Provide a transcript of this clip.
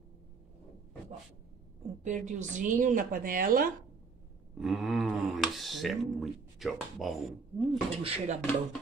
Um pernilzinho na panela. Isso é muito bom. Como cheira bom.